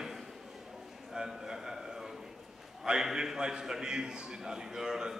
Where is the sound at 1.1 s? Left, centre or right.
Centre.